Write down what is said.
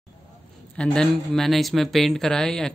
And then मैंने इसमें paint करा है।